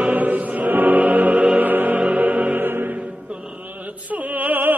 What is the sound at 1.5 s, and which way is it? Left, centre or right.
Music, right.